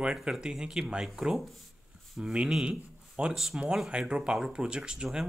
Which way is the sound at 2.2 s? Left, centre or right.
Centre.